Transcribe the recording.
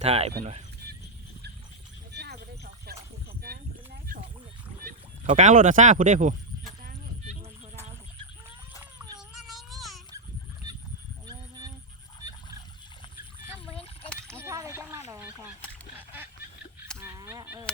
ท้ายเพิ่นว่า เข้ากลางรถนะซ่าผู้ได้ผู้ ไปเลยไปเลย เอาผ้าไปจ้ามาเลยค่ะ หาแล้วเออ